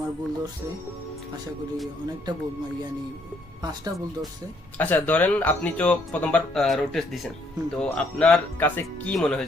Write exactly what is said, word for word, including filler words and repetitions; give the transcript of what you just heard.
আমার ভুল ধরছে, আশা করি অনেকটা ভুল, ইয়ানি পাঁচটা ভুল ধরছে। আচ্ছা, ধরেন আপনি তো প্রথমবার রোড টেস্ট দিছেন, তো আপনার কাছে কি মনে হয়?